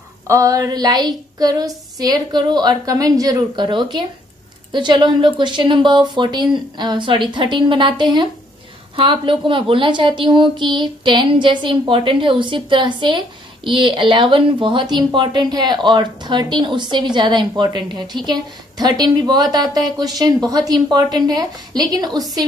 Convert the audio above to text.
और लाइक करो, शेयर करो और कमेंट जरूर करो। ओके, तो चलो हम लोग क्वेश्चन नंबर 13 बनाते हैं। हाँ, आप लोगों को मैं बोलना चाहती हूँ कि 10 जैसे इम्पोर्टेंट है उसी तरह से ये 11 बहुत ही इम्पोर्टेंट है और 13 उससे भी ज्यादा इम्पोर्टेंट है। ठीक है, 13 भी बहुत आता है क्वेश्चन, बहुत ही इम्पोर्टेंट है, लेकिन उससे।